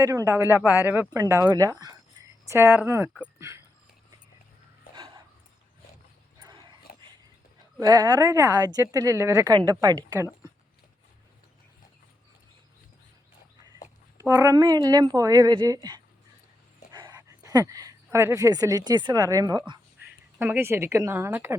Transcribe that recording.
ഉണ്ടാവില്ല, പാരവെപ്പുണ്ടാവില്ല, ചേർന്ന് നിൽക്കും. വേറെ രാജ്യത്തിലുള്ളവരെ കണ്ട് പഠിക്കണം. പുറമേ എല്ലാം പോയവർ അവരെ ഫെസിലിറ്റീസ് പറയുമ്പോൾ നമുക്ക് ശരിക്കും നാണക്കേട്.